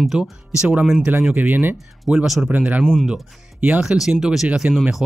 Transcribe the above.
Y seguramente el año que viene vuelva a sorprender al mundo. Y Ángel siento que sigue haciendo mejor.